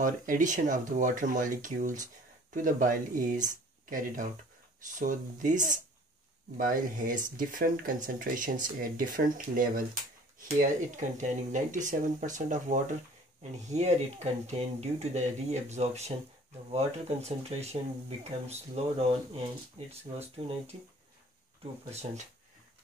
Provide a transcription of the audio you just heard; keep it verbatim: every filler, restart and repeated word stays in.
Or addition of the water molecules to the bile is carried out. So this bile has different concentrations at different level. Here it containing ninety-seven percent of water, and here it contained, due to the reabsorption, the water concentration becomes low down and it goes to ninety-two percent.